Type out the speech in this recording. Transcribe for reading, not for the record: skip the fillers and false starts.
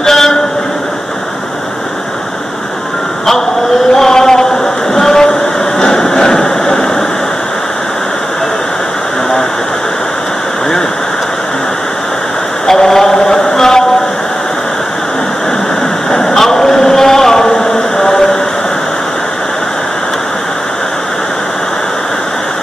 الله أكبر. الله أكبر. الله أكبر.